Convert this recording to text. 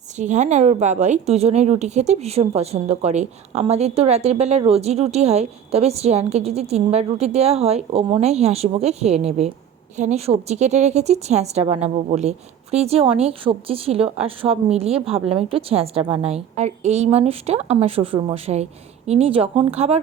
শ্রীহান আর ওর বাবাই দুজনে রুটি খেতে ভীষণ পছন্দ করে। আমাদের তো রাতের বেলা রোজই রুটি হয়, তবে শ্রীহানকে যদি তিনবার রুটি দেওয়া হয় ও মনে হয় হাসি মুখে খেয়ে নেবে। এখানে সবজি কেটে রেখেছি ছেঁচড়া বানাবো বলে। ফ্রিজে অনেক সবজি ছিল আর সব মিলিয়ে ভাবলাম একটু ছেঁচড়া বানাই। আর এই মানুষটা আমার শ্বশুরমশাই, ইনি যখন খাবার